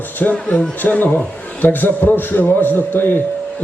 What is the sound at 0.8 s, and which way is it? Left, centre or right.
A man's voice, left.